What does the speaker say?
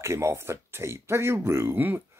Him off the tape. Plenty of room.